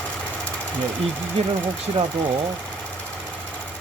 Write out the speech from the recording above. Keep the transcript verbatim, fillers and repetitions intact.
예, 이 기계를 혹시라도.